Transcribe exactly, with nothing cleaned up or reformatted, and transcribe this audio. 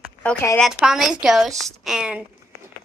Okay, that's Pommy's ghost, and.